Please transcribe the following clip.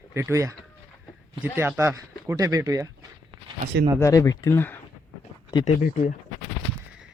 भेटूया जिथे. आता कुठे भेटूया? असे नजारे भेटतील ना, तिथे भेटूया.